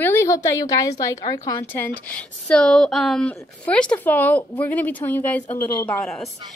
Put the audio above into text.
Really hope that you guys like our content. So, first of all, we're going to be telling you guys a little about us.